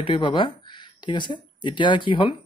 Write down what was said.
এইটোৱে পাবা, ঠিক আছে। এতিয়া কি হ'ল?